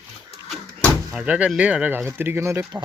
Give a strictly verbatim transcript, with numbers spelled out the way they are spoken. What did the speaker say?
അഴകല്ലേ അഴക്, അകത്തിരിക്കണവരെ.